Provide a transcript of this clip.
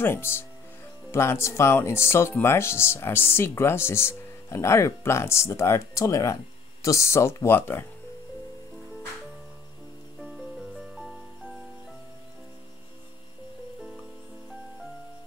Shrimps. Plants found in salt marshes are seagrasses and other plants that are tolerant to salt water.